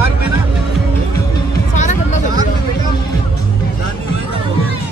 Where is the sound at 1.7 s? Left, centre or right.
Left.